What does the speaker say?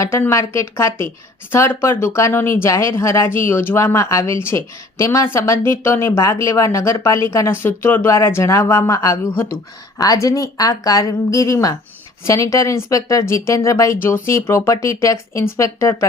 Mutton market ખાતે સ્થળ પર દુકાનોની જાહેર હરાજી યોજવામાં આવેલ છે. તેમાં સંબંધિતોને ભાગ લેવા નગરપાલિકાના સૂત્રો દ્વારા જણાવવામાં આવ્યું હતું. આજની આ કામગીરીમાં sanitary inspector Jitendrabhai Joshi, property tax inspector.